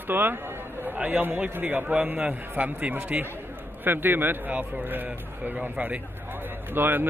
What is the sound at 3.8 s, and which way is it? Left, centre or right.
A man's voice, right.